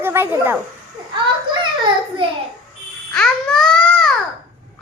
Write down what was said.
বাইরে দাও। ও করে বলছে। আম্মু।